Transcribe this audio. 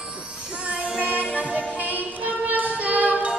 My grandmother came from Russia.